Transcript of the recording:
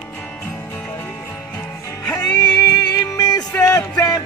Hey, Mr.